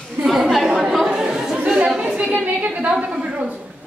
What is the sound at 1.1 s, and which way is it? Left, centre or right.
Chatter, centre.